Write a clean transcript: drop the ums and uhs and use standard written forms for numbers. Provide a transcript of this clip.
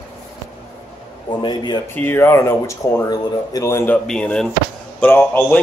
Or maybe up here. I don't know which corner it'll end up being in. But I'll link.